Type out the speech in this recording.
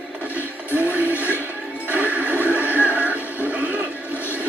終わりにしよう。